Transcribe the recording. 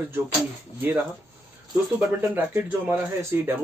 जो कि ये रहा। दोस्तों बैडमिंटन रैकेट जो हमारा है इसे डेमो।